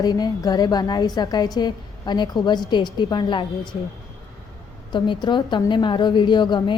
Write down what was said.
કરીને ઘરે બનાવી શકાય છે અને ખૂબ જ ટેસ્ટી પણ લાગે છે. તો મિત્રો, તમને મારો વિડીયો ગમે.